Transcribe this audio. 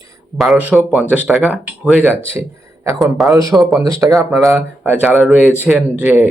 1250 টাকা হয়ে যাচ্ছে। এখন 1250 টাকা আপনারা যারা রয়েছেন যে